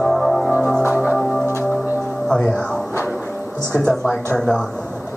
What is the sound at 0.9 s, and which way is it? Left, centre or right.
Music, right.